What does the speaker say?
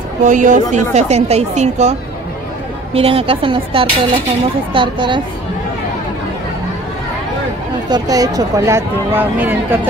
Pollo, sí, 65. Miren, acá están las tártaras, las famosas tártaras. La torta de chocolate, wow, miren, torta.